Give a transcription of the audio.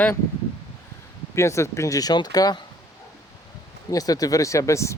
550. Niestety wersja bez